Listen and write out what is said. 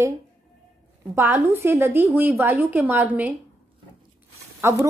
बालू से लदी हुई वायु के मार्ग में अवरोध।